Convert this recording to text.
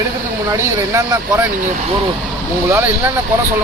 எடுக்கிறதுக்கு முன்னாடி இதில் என்னென்ன குறை நீங்கள் உங்களால் என்னென்ன குறை சொல்ல.